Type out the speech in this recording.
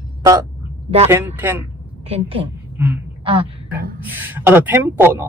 だ、だ、点々。点々。うん。あ、あと、店舗の。